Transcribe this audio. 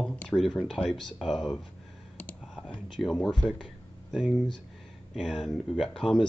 Three different types of geomorphic things, and we've got commas.